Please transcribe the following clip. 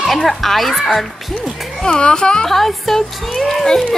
And her eyes are pink. Oh, so cute.